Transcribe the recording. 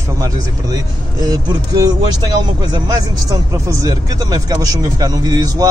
Filmagens e perdi, porque hoje tenho alguma coisa mais interessante para fazer, que também ficava chunga ficar num vídeo isolado.